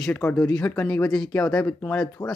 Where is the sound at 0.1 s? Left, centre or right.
Centre.